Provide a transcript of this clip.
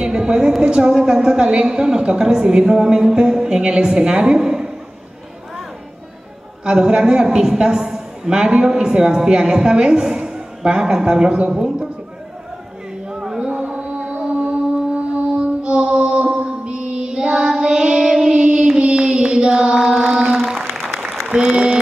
Después de este show de tanto talento, nos toca recibir nuevamente en el escenario a dos grandes artistas, Mario y Sebastián. Esta vez van a cantar los dos juntos. Vida de mi vida.